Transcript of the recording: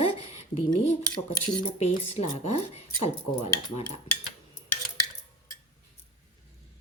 దీన్ని ఒక చిన్న పేస్ట్ లాగా కలుపుకోవాలన్నమాట.